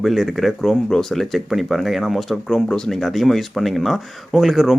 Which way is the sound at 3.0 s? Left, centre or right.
Centre.